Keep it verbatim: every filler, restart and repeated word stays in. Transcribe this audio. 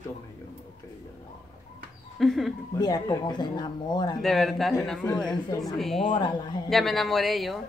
Yo no quería nada. Mira cómo se enamora. De verdad se enamora. Sí, se enamora la gente. Ya me enamoré yo.